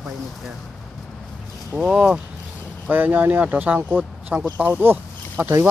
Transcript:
Apa ini ya? Wah, kayaknya ini ada sangkut paut. Wah, ada iwak.